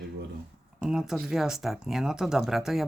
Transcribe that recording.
No to dwie ostatnie. No to dobra, to ja